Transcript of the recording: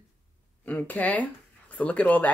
Okay, so look at all that.